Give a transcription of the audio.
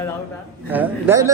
हा? नाही.